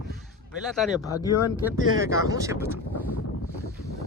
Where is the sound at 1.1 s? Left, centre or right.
Left.